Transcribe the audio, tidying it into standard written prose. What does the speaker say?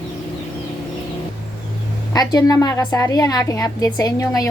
At yun lang mga kasari ang aking update sa inyo ngayon.